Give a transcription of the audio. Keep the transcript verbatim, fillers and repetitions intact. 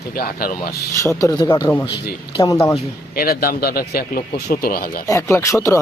থেকে আঠারো মাস। সতেরো থেকে আঠারো মাস। জি। কেমন দাম আসবে? এটার দাম দর রাখছে এক লক্ষ সতেরো হাজার। এক লাখ সতেরো।